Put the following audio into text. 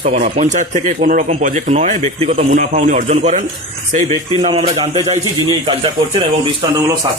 পঞ্চায়েত থেকে কোনো রকম প্রজেক্ট নয়, ব্যক্তিগত মুনাফা উনি অর্জন করেন। সেই ব্যক্তির নাম আমরা জানতে চাইছি যিনি এই কাজটা করছেন এবং দৃষ্টান্তমূলক শাস্তি।